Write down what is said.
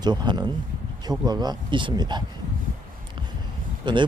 보조하는 효과가 있습니다. 네.